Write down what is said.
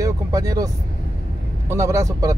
Compañeros. Un abrazo para